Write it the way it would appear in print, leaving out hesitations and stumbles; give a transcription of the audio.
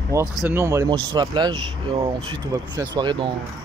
On va voir ce que ça donne, on va aller manger sur la plage. Et ensuite, on va continuer la soirée dans.